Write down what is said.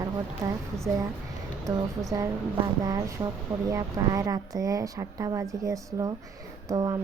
করতা পূজা। তো পূজার বাজার সব করিয়া প্রায় রাতে 7টা বাজি গেছিলো। তো।